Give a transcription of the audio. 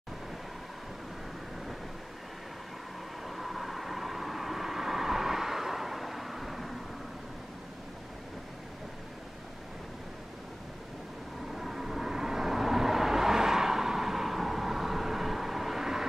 (no speech)